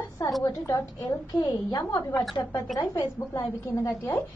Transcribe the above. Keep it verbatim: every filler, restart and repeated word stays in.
සරුවට dot L K. යමු අපි WhatsApp පැත්තටයි Facebook live එකේ ඉන්න කට්ටියයි.